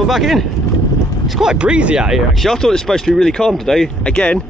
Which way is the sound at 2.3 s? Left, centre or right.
Centre.